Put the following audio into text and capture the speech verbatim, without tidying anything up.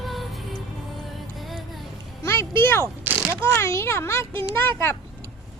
ไม่เปรี้ยว แล้วก็อันนี้สามารถกินได้กับ